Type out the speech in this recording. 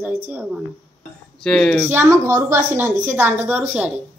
ଯାଇଛି ଆଉ କ'ଣ। ସେ ଆମ ଘରକୁ ଆସିନାହାନ୍ତି, ସେ ଦାଣ୍ଡ ଦୁଆରୁ ସିଆଡ଼େ।